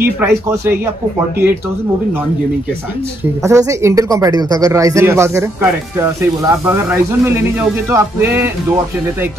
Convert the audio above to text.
की price cost रहेगी आपको 48,000, वो भी नॉन गेमिंग के साथ। ठीक है। अच्छा, वैसे इंटेल कंपैटिबल था, अगर राइजन में बात करें? करेक्ट, सही बोला आप। अगर राइजन में लेने जाओगे तो आपको ये दो ऑप्शन रहता है, एक।